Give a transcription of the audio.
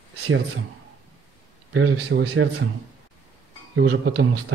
Сердцем. Прежде всего сердцем, и уже потом устами.